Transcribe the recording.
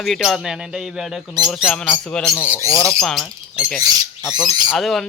വീട്ടിൽ വളർന്നതാണ്. എൻ്റെ ഈ ബേഡൊക്കെ 100% അസുഖമില്ലെന്ന് ഉറപ്പാണ്. ഓക്കെ, അപ്പം അതുകൊണ്ട്.